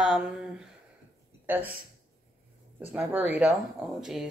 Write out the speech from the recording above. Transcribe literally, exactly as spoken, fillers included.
Um, this is my burrito. Oh, geez.